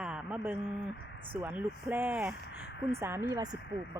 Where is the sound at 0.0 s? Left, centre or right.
Centre.